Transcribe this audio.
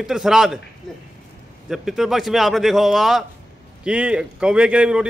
पितृ श्राद्ध, जब पितृपक्ष में आपने देखा होगा कि कौवे के लिए भी रोटी।